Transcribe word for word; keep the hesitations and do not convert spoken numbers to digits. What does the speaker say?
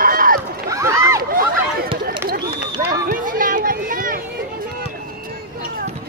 Laway na!